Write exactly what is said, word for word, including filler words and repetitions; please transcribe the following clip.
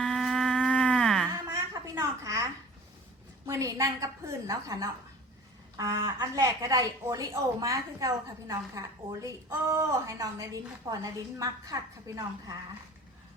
มามาค่ะพี่น้องค่ะ มื้อนี้นั่งกับพื้นเนาะค่ะเนาะ อ่า อันแรกก็ได้โอริโอมาคือเก่าค่ะพี่น้องค่ะ โอริโอให้น้องนาดินค่ะพ่อนาดินมักคักค่ะพี่น้องค่ะ